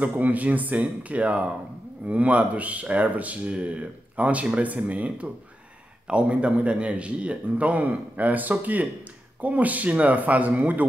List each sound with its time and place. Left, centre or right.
0.0 s a man's voice: right